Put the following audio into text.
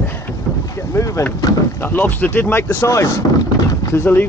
Let's get moving. That lobster did make the size. Tis a